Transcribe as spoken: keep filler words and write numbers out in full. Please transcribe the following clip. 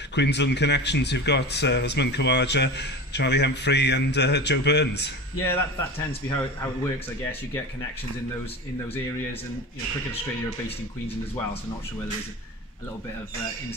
Queensland connections. You've got uh, Usman Khawaja, Charlie Hemphrey and uh, Joe Burns. Yeah, that, that tends to be how it, how it works, I guess. You get connections in those in those areas, and you know, Cricket Australia are based in Queensland as well, so not sure whether there's a, a little bit of uh,